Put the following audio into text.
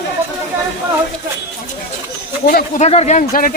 কোথাকার gang sir এটা?